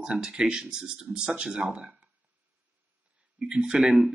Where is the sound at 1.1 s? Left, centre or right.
Right.